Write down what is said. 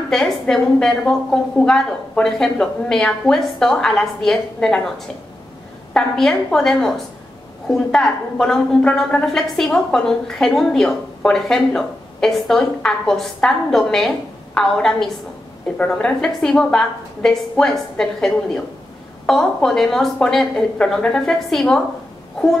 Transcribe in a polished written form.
Antes de un verbo conjugado. Por ejemplo, me acuesto a las 10 de la noche. También podemos juntar un pronombre reflexivo con un gerundio. Por ejemplo, estoy acostándome ahora mismo. El pronombre reflexivo va después del gerundio. O podemos poner el pronombre reflexivo junto